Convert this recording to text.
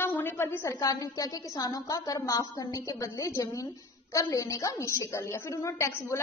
होने पर भी सरकार ने क्या किया, किसानों का कर माफ करने के बदले जमीन कर लेने का निश्चय कर लिया। फिर उन्होंने टैक्स बोला।